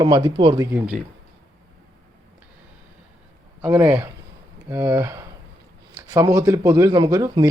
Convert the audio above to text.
മതിപ്പ് വർദ്ധിക്കുകയും ചെയ്യും. അങ്ങനെ സമൂഹത്തിൽ പൊതുവിൽ നമുക്കൊരു.